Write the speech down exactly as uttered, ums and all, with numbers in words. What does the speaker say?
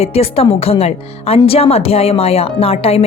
വ്യത്യസ്ത മുഖങ്ങൾ അഞ്ചാം അധ്യായമായ നാട്ടായ്മ.